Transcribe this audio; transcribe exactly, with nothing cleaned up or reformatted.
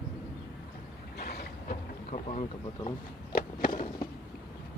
Kapağını kapatalım.